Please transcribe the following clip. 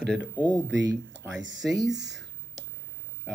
All the ICs.